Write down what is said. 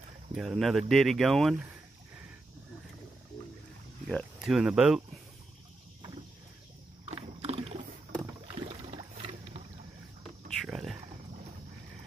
Got another ditty going. Got two in the boat. Try to